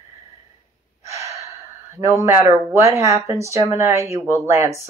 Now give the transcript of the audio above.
No matter what happens, Gemini, you will land